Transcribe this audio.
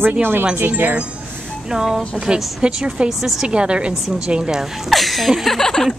We're the only ones in here. No. Okay, put your faces together and sing Jane Doe.